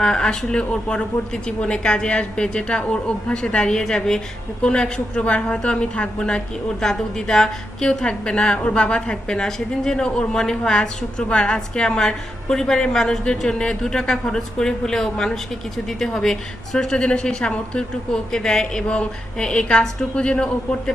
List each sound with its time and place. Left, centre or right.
0.0 s a woman's voice: centre